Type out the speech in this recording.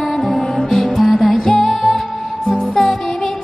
바다에 속삭임이.